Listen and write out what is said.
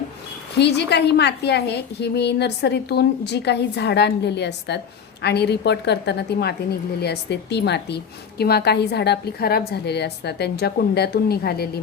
ही जी काही माती आहे ही मी नर्सरीतून जी काही झाडं आणलेली असतात आणि रिपोर्ट करताना ती माती निघलेली असते ती माती, किंवा काही झाडं आपली खराब झालेली असतात त्यांच्या कुंड्यातून निघालेली.